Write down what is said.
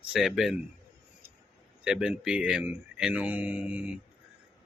7 p.m. Eh nung